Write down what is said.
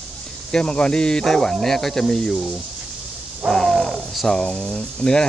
แก้วมังกรที่ไต้หวันเนี่ยก็จะมีอยู่ สองเนื้อนะ